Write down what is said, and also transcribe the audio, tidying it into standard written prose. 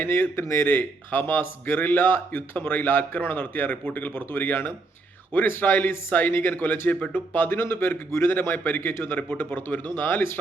സൈന്യത്തിന് നേരെ Hamas guerrilla യുദ്ധമുറയിൽ ആക്രമണം നടത്തിയ റിപ്പോർട്ടുകൾ പുറത്തുവരികയാണ്. ഒരു ഇസ്രായേലി സൈനികൻ കൊല ചെയ്യപ്പെട്ടു, 11 പേർക്ക് ഗുരുതരമായി പരിക്കേറ്റു എന്ന റിപ്പോർട്ട് പുറത്തുവരുന്നു. 4.